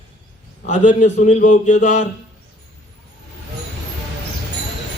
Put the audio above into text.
आदरणीय सुनील भाऊ केदार.